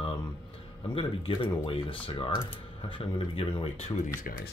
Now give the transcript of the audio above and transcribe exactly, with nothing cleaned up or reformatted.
Um, I'm gonna be giving away this cigar. Actually, I'm gonna be giving away two of these guys.